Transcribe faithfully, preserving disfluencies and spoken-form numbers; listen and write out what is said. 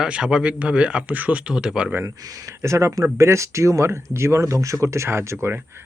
স্বাভাবিকভাবে আপনি সুস্থ হতে পারবেন। এছাড়া আপনার ব্রেস্ট টিউমার জীবাণু ধ্বংস করতে সাহায্য করে।